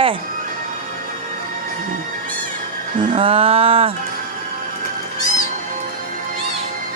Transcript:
Ah.